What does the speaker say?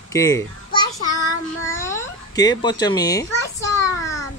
কে? কে পচা মেয়ে?